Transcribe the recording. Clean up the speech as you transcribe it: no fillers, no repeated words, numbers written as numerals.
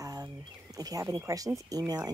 If you have any questions, email.